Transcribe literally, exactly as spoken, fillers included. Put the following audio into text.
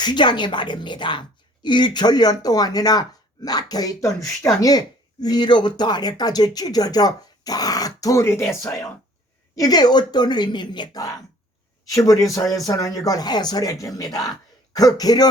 휘장이 말입니다. 이천 년 동안이나 막혀있던 휘장이 위로부터 아래까지 찢어져 쫙 둘이 됐어요. 이게 어떤 의미입니까? 히브리서에서는 이걸 해설해 줍니다. 그 기름.